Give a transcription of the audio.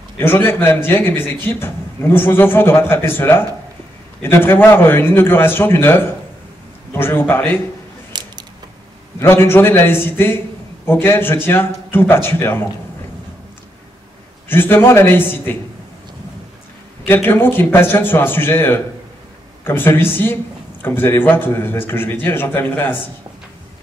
Et aujourd'hui, avec Madame Dieng et mes équipes, nous nous faisons fort de rattraper cela et de prévoir une inauguration d'une œuvre dont je vais vous parler lors d'une journée de la laïcité auquel je tiens tout particulièrement. Justement, la laïcité. Quelques mots qui me passionnent sur un sujet comme celui-ci, comme vous allez voir ce que je vais dire, et j'en terminerai ainsi.